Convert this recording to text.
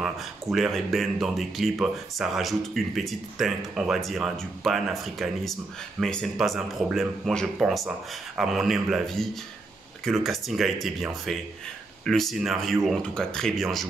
Couleur ébène dans des clips, ça rajoute une petite teinte, on va dire, hein, du panafricanisme. Mais ce n'est pas un problème. Moi, je pense, hein, à mon humble avis, que le casting a été bien fait. Le scénario, en tout cas, très bien joué.